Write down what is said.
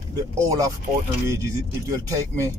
The whole of Houghton Regis. It will take me.